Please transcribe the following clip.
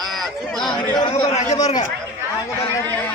அங்க பாருங்க.